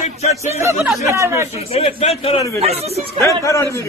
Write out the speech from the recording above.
Çerçevenizin dışına çıkıyorsunuz. Evet, ben karar veriyorum. Ben karar veriyorum.